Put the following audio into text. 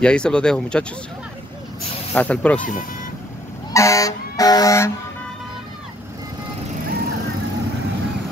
Y ahí se los dejo, muchachos. Hasta el próximo.